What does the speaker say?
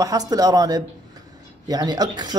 لاحظت الارانب يعني أكثر.